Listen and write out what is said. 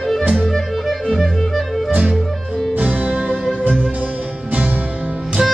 (no speech)